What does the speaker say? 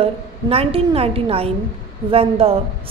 1999, when the